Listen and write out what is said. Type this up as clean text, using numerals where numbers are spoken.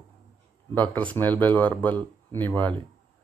Doctor స్మెల్బెల్ verbal నివాళి.